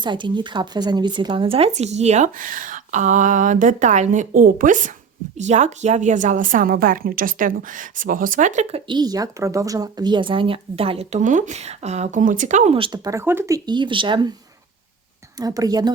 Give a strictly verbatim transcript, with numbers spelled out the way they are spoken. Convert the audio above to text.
Сайті KnitHub в'язання від Світлани Заєць є а, детальний опис, як я в'язала саме верхню частину свого светрика і як продовжила в'язання далі. Тому, кому цікаво, можете переходити і вже приєднуватися.